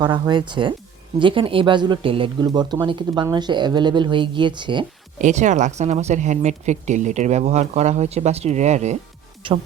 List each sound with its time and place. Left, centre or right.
0.0 s speech: centre